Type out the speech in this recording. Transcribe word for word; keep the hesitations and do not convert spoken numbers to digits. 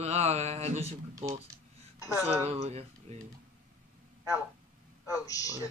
Raar, hè? En nu is hem kapot. Sorry, dan moet ik even vliegen. Help. Oh shit.